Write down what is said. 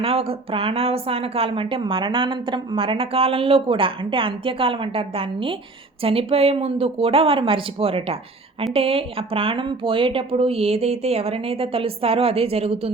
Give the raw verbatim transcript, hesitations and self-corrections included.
ప్రాణావసాన కాలం అంటే మరణానంతరం, మరణకాలంలో కూడా, అంటే అంత్యకాలం అంటారు దాన్ని, చనిపోయే ముందు కూడా వారు మర్చిపోరట. అంటే ఆ ప్రాణం పోయేటప్పుడు ఏదైతే ఎవరినైతే తలుస్తారో అదే జరుగుతుంది.